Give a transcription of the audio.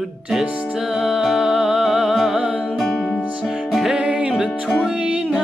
Distance came between.